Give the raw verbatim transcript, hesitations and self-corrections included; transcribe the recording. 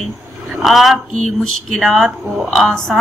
आपकी मुश्किलात को आसान।